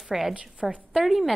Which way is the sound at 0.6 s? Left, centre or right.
Right.